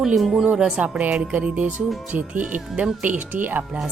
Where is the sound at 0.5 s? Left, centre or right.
Centre.